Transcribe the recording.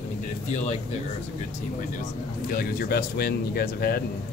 I mean, did it feel like there was a good team win? Did it feel like it was your best win you guys have had? And